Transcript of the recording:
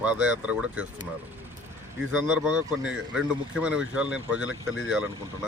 పాదయాత్ర కూడా చేస్తున్నారు. ఈ సందర్భంగా రెండు ముఖ్యమైన విషయాలు నేను ప్రజలకు తెలియజేయాలనుకుంటున్నాను.